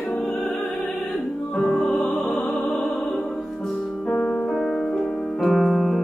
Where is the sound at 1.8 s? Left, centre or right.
Centre.